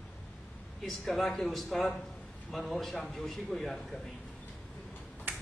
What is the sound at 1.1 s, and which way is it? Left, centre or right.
A man's voice, centre.